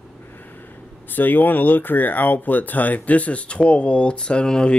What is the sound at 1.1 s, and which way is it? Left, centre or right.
Speech, left.